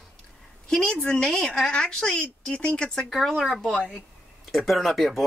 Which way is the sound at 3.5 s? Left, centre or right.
Centre.